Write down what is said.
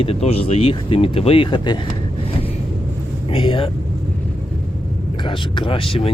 Теж заїхати, вміти виїхати. І я кажу, краще мені.